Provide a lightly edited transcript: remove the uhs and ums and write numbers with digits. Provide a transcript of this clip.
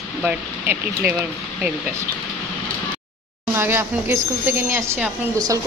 But apple flavour very best. আগে আফরিনকে school থেকে নিয়ে আসছি, আফরিন গোসল।